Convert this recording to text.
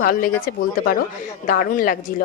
ভালো লেগেছে বলতে পারো, দারুণ লাগছিল।